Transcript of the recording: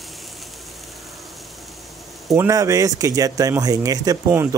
Una vez que ya estamos en este punto,